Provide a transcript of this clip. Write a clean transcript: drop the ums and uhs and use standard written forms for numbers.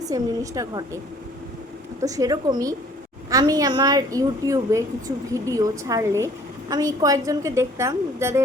Same জিনিসটা ঘটে। তো সেরকমই আমি আমার ইউটিউবে কিছু ভিডিও ছাড়লে আমি কয়েকজনকে দেখতাম যাদের।